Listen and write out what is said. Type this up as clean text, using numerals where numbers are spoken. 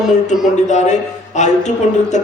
ಇಟ್ಟುಕೊಂಡಿದ್ದಾರೆ. ಆ ಇಟ್ಟುಕೊಂಡಿರ್ತಕ್ಕ.